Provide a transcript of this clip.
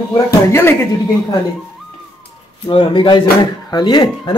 पूरा कढ़ैया लेके जुट गई खाने। और हमें गाइस जो है खा लिए, है ना।